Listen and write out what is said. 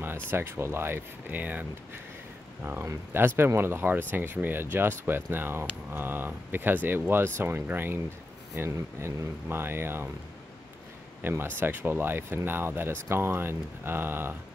My sexual life, and that's been one of the hardest things for me to adjust with now, because it was so ingrained in my sexual life, and now that it's gone,